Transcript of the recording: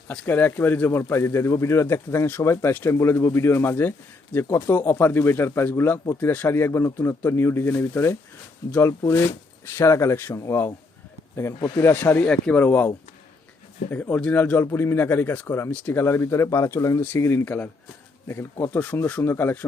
আজকের একেবারে রিজনেবল প্রাইসে দিয়ে দেবো। ভিডিওটা দেখতে থাকেন সবাই, প্রাইসটা আমি বলে দেবো ভিডিওর মাঝে যে কত অফার দিব এটার প্রাইসগুলো। প্রতিটা শাড়ি একবার নতুনত্ব নিউ ডিজাইনের ভিতরে, জলপুরের সেরা কালেকশন। ওয়াও, দেখেন প্রতিটা শাড়ি একেবারে ওয়াও। দেখেন অরিজিনাল জলপুরি মিনাকারি কাজ করা, মিষ্টি কালারের ভিতরে, পাড়া চলা কিন্তু sea green colour. দেখেন কত সুন্দর সুন্দর কালেকশন।